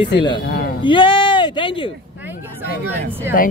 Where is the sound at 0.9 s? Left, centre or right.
Left.